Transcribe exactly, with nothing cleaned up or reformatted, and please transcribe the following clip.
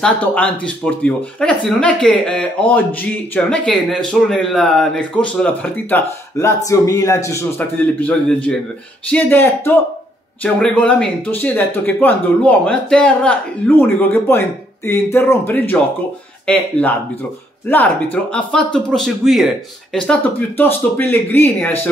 Stato antisportivo. Ragazzi, non è che eh, oggi, cioè non è che ne, solo nel, nel corso della partita Lazio-Milan ci sono stati degli episodi del genere. Si è detto, c'è un regolamento, si è detto che quando l'uomo è a terra, l'unico che può interrompere il gioco è l'arbitro. L'arbitro ha fatto proseguire, è stato piuttosto Pellegrini a essere